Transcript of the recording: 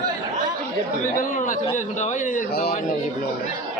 తొమ్మిది పిల్లలు ఉన్నాయి. తొమ్మిది చేసుకుంటావా, ఎనిమిది చేసుకుంటావా? చెప్పినాను.